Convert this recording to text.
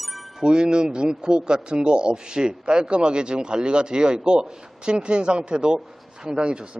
보이는 문콕 같은 거 없이 깔끔하게 지금 관리가 되어 있고 틴팅 상태도 상당히 좋습니다.